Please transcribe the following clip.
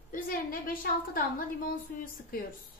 Üzerine 5-6 damla limon suyu sıkıyoruz.